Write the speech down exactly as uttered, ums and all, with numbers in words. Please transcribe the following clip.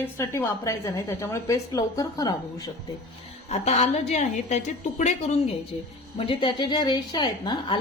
पेस्टसाठी वापरायचं नाही, त्याच्यामुळे पेस्ट लवकर खराब होऊ शकते. आता आलं जे आहे त्याचे तुकडे करून घ्यायचे, म्हणजे त्याच्या ज्या रेषा आहेत ना.